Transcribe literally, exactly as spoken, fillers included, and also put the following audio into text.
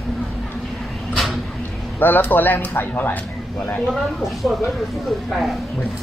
แล้วแล้วตัวแรกนี่ขายอยู่เท่าไหร่ตัวแรก ตัวนั้นผมเปิดไว้อยู่ที่หมื่นแปด หมื่น